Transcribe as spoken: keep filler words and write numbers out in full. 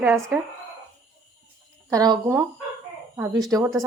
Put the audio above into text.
আজকে তারাও ঘুমো আর বৃষ্টি পড়তেছে।